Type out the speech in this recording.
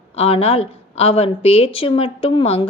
ஆனால் அவன் பேச்சு மட்டும்.